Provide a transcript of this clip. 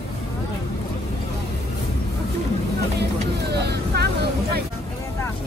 这边是3盒5块。